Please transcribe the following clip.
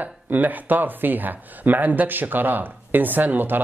محتار فيها، ما عندكش قرار، إنسان متردد.